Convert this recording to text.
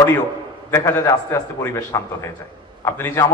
Audio, দেখা যায় যে আস্তে আস্তে পরিবেশ শান্ত হয়ে যায়। আপনি নিজে।